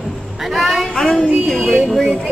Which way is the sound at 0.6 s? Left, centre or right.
Centre.